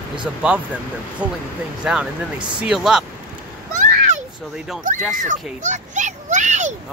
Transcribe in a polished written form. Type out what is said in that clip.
Is above them. They're pulling things out, and then they seal up so they don't desiccate.